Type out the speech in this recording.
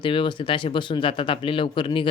ते व्यवस्थित असे बसून जातात आपले, लवकर निघत.